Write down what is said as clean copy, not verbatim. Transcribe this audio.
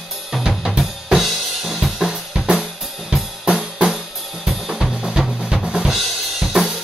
(no speech)